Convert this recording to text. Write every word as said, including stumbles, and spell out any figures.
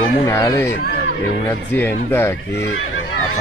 Comunale è un'azienda che ha